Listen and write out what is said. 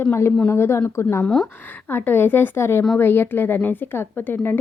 మళ్ళీ మునగదు అనుకున్నాము, అటు వేసేస్తారేమో వేయట్లేదు అనేసి. కాకపోతే ఏంటంటే.